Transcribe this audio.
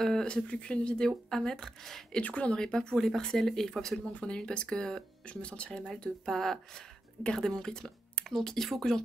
J'ai plus qu'une vidéo à mettre et du coup j'en aurai pas pour les partiels et il faut absolument que j'en ai une parce que je me sentirais mal de pas garder mon rythme. Donc il faut que j'en